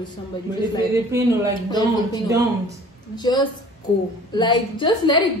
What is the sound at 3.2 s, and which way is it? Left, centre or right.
A woman's voice, centre.